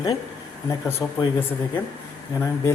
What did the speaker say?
অনেকটা সফট হয়ে গেছে দেখেন। এখানে আমি।